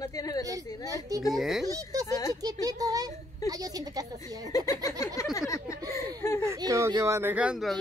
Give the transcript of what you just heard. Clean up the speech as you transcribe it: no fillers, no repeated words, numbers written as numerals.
No tiene velocidad. El timoncito así chiquitito, ¿eh? Ah, yo siento que hasta así, ¿eh? Como que manejando.